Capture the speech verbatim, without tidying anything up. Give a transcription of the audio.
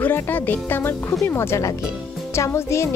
ঘোড়াটা দেখতে আমার খুবই মজা লাগে। চামচ দিয়ে।